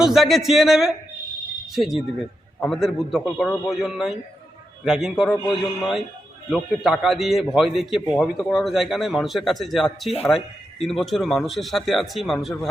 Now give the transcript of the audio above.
যাকে চেয়ে নেবে সে জিতবে। আমাদের বুথ দখল করার প্রয়োজন নাই, র্যাগিং করার প্রয়োজন নয়, লোককে টাকা দিয়ে ভয় দেখিয়ে প্রভাবিত করারও জায়গা নেই। মানুষের কাছে যাচ্ছি, 2.5-3 বছর মানুষের সাথে আছি, মানুষের।